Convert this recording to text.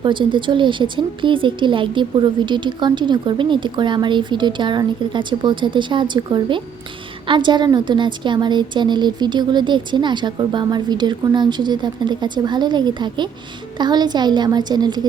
পর্যন্ত চলে এসেছেন, প্লিজ একটি লাইক দিয়ে পুরো ভিডিওটি কন্টিনিউ করবেন, এতে করে আমার এই ভিডিওটি আর অনেকের কাছে পৌঁছাতে সাহায্য করবে। আর যারা নতুন আজকে আমার এই চ্যানেলের ভিডিওগুলো দেখছেন, আশা করবো আমার ভিডিওর কোনো অংশ যদি আপনাদের কাছে ভালো লেগে থাকে তাহলে চাইলে আমার চ্যানেলটিকে